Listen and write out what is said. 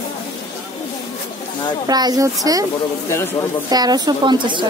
Price হচ্ছে 1350 টাকা।